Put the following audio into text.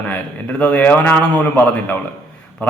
എന്റെ അടുത്ത് അത് ഏവനാണെന്ന് പോലും പറഞ്ഞില്ല അവള്.